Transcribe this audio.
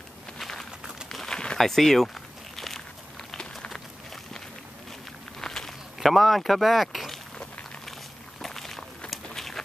I see you. Come on, come back.